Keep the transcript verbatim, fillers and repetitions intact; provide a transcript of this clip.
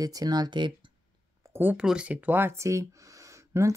În alte cupluri, situații. Nu.